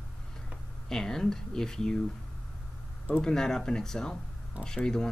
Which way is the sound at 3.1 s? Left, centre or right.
Centre.